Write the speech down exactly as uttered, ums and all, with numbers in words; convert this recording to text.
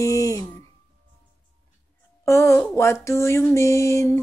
Oh, what do you mean?